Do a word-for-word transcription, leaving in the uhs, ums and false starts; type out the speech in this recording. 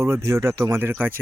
ভিডিওটা তোমাদের কাছে।